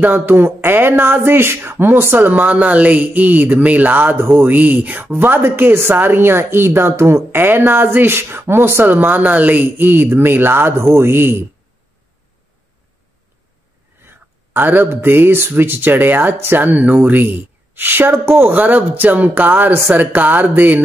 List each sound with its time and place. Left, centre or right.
0.0 s speech: right
5.1 s speech: right
14.0 s a sound: right
14.9 s speech: right